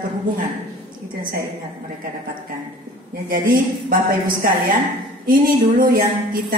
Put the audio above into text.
Perhubungan. Itu yang saya ingat mereka dapatkan. Ya, jadi Bapak Ibu sekalian, ini dulu yang kita.